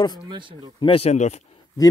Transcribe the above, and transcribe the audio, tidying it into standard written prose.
Messendorf. Messendorf.